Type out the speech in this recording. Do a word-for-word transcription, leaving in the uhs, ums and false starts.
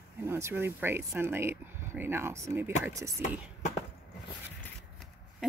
I know it's really bright sunlight right now, so it may be hard to see. And